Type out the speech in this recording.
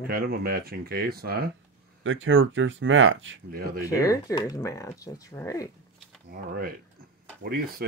Kind of a matching case, huh? The characters match. Yeah, they do. Characters match, that's right. All right. What do you say?